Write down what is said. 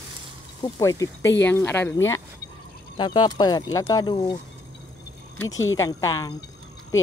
ผู้ป่วยติดเตียงอะไรแบบเนี้ย แล้วก็เปิดแล้วก็ดู วิธีต่างๆ